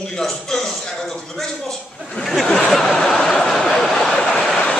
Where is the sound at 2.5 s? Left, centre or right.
Centre.